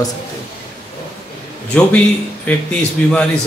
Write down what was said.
सकते हैं। जो भी व्यक्ति इस बीमारी से।